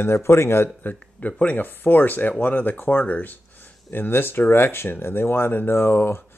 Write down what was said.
And they're putting a force at one of the corners in this direction, and they want to know